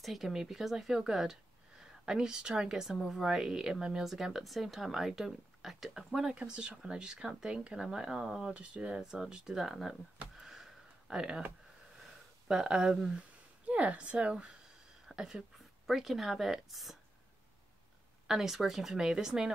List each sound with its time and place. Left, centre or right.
0.0 s a woman's voice: centre
10.3 s a sound: centre
12.4 s a woman's voice: centre
18.2 s a woman's voice: centre